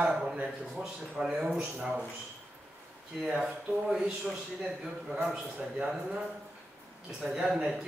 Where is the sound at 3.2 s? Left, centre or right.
Centre.